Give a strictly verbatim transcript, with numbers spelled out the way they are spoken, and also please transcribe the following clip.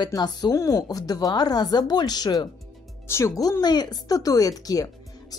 На сумму в два раза большую. Чугунные статуэтки. С